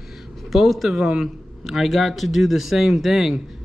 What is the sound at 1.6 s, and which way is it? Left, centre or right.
A man's voice, centre.